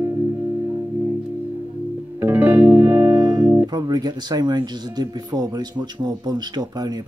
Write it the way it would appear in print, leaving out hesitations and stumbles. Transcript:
Probably get the same range as I did before, but it's much more bunched up, only